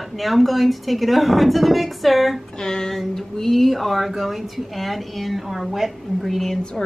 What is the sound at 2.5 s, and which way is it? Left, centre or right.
Speech, centre.